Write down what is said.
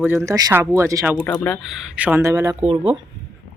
পর্যন্ত। আর সাবু আছে, সাবুটা আমরা সন্ধ্যাবেলা করব।